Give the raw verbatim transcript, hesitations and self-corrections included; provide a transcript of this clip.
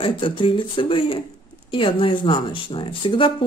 Это три лицевые и одна изнаночная. Всегда